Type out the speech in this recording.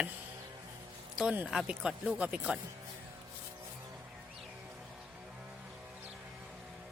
ต้นอาปริคอตลูกอาปริคอต